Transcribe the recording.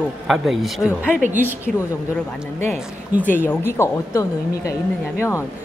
820km. 820km 정도를 왔는데 이제 여기가 어떤 의미가 있느냐면.